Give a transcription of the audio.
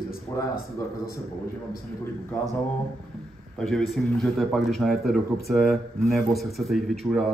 Ze spoda, já si to takhle zase položím, aby se mi to líp ukázalo. Takže vy si můžete pak, když najedete do kopce, nebo se chcete jít vyčůrat,